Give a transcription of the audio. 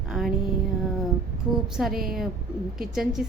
आणि खूप सारे किचनची.